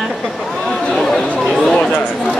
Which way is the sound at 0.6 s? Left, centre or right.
Left.